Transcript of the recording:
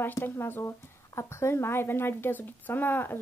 Ich denke mal so April, Mai, wenn halt wieder so die Sommer, also